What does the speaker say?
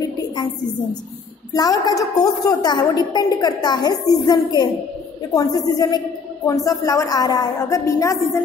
And seasons. Flower का जो cost होता है वो डिपेंड करता है सीजन के, ये कौन से सीजन में कौन सा फ्लावर आ रहा है। अगर बिना सीजन।